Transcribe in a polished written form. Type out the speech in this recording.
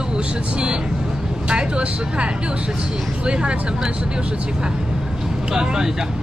57，白灼10块，67，所以它的成本是67块。算一下。